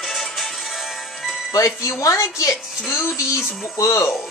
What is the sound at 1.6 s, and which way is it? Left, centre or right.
Speech, left.